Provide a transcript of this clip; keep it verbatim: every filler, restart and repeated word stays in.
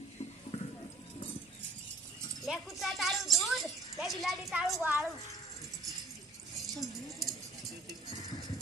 લે કૂતરા તારું દૂધ, લે બિલાડી તારું વાળું.